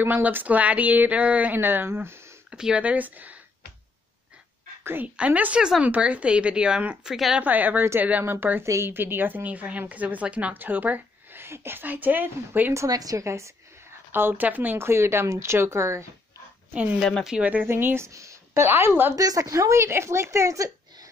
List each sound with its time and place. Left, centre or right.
0.0 s a woman's voice: right
1.6 s a woman's voice: right
2.5 s a woman's voice: centre
5.0 s a woman's voice: right
7.1 s speech: centre
7.3 s a woman's voice: right
11.4 s a woman's voice: right
12.7 s a woman's voice: right
14.1 s speech: right
17.4 s a woman's voice: right
17.6 s speech: right
18.1 s a sound: right
18.7 s a woman's voice: right
19.1 s a woman's voice: right